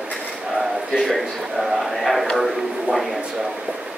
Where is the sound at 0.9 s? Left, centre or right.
Centre.